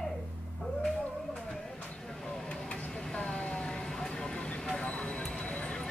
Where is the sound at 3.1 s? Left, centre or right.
Left.